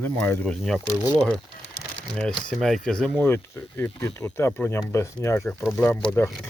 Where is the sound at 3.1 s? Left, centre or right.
Left.